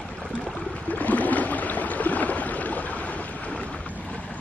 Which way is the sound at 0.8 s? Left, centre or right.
Left.